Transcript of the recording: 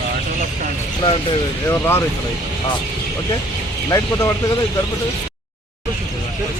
అంటే ఎవరు రారు ఇక్కడ. ఓకే, లైట్ కొంత పడుతుంది కదా, ఇది సరిపోతుంది.